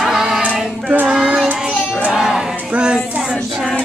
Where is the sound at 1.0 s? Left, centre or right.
Centre.